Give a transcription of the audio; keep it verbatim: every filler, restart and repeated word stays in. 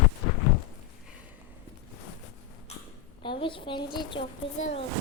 Babiş bence çok güzel oldu.